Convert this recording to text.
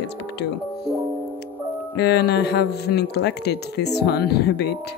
It's book 2. And I have neglected this one a bit.